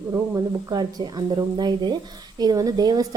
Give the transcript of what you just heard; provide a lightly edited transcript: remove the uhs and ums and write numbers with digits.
Room வந்து book ஆகிடுச்சு. அந்த ரூம் தான் இது. இது வந்து.